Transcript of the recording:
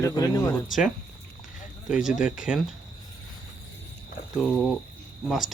এরকমই মনে হচ্ছে। তো এই যে দেখেন, তো মাছটি।